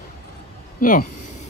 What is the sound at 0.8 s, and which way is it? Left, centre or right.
Speech, left.